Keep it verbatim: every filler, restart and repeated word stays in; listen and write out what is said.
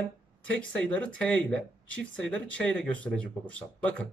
Tek sayıları T ile, çift sayıları Ç ile gösterecek olursam. Bakın.